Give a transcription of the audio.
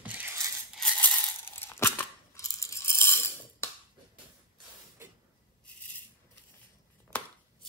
(no speech)